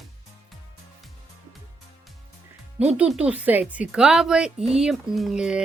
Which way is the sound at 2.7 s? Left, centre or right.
Centre.